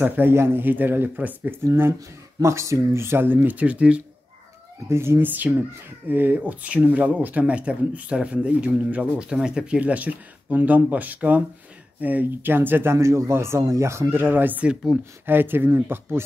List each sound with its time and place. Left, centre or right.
0.0 s speech: right
0.3 s speech: right
1.6 s speech: right; by 4.0 s centre
4.8 s speech: right
5.2 s speech: right
12.9 s speech: right